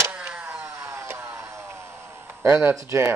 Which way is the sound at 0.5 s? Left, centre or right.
Right.